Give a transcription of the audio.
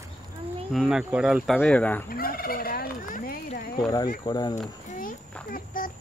Una coral tavera. Una coral negra. Coral, coral.